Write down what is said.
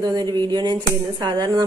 തോന്നിയൊരു വീഡിയോ ഞാൻ ചെയ്യുന്നത്. സാധാരണ.